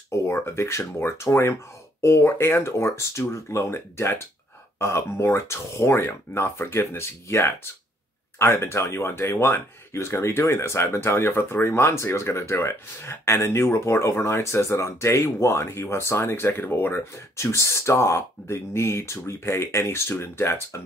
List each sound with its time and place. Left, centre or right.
0.1 s speech: left